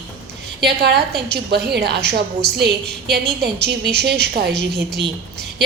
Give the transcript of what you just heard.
या काळात त्यांची बहीण आशा भोसले यांनी त्यांची विशेष काळजी घेतली.